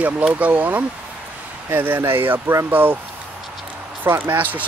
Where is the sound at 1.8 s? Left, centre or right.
Right.